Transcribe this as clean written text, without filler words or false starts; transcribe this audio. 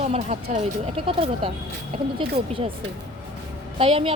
আমার হাতছাড়া হয়ে যাবে। একটা কথার কথা, এখন তো যেহেতু অফিস আছে, তাই আমি।